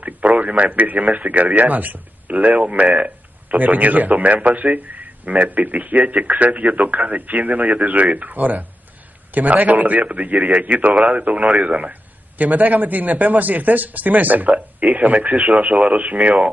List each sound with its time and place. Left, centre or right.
0.0 s a man's voice: right